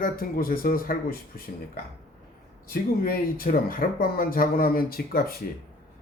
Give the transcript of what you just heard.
같은 곳에서 살고 싶으십니까? 지금 왜 이처럼 하룻밤만 자고 나면 집값이